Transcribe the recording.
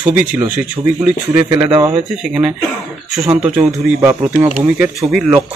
ছবি ছিল, সেই ছবিগুলি ছুঁড়ে ফেলে দেওয়া হয়েছে। সেখানে সুশান্ত চৌধুরী বা প্রতিমা ভৌমিকের ছবি লক্ষ্য।